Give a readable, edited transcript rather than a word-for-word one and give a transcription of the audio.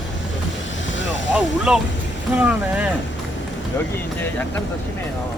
아, 올라오기 편하네. 여기 이제 약간 더 심해요.